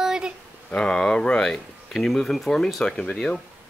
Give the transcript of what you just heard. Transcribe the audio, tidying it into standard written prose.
All right. Can you move him for me so I can video?